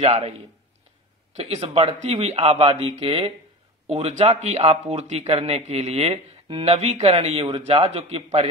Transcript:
जा रही है। तो इस बढ़ती हुई आबादी के ऊर्जा की आपूर्ति करने के लिए नवीकरणीय ऊर्जा जो कि